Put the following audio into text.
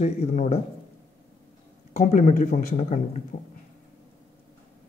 இதனோட காம்ப்ளிமெண்ட்ரி ஃபங்க்ஷனை கண்டுபிடிப்போம்.